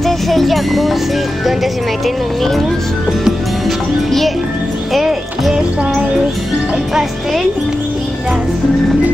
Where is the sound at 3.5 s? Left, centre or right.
Centre.